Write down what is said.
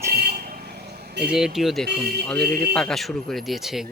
এই যে এটিও দেখুন অলরেডি পাকা শুরু করে দিয়েছে।